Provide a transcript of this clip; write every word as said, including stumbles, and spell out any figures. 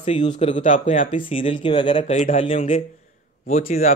से यूज़ करोगे तो आपको यहाँ पे सीरियल की वगैरह कई डालने होंगे, वो चीज़ आप।